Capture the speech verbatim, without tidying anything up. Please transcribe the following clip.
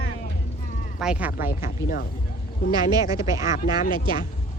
ไปค่ะไปค่ะ พี่น้อง คุณนายแม่ก็จะไปอาบน้ำนะจ๊ะ